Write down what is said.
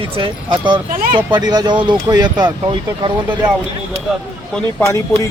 आहे. आता चौपाटीला जेव्हा लोक येतात तेव्हा इथं करवंद लय आवडीने घेतात. कोणी पाणीपुरी.